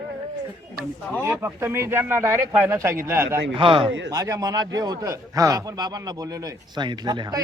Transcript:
हे फक्त मी त्यांना डायरेक्ट फायनल सांगितलं आता. माझ्या मनात जे होतं ते आपण बाबांना बोललेलो आहे. सांगितलेले हा.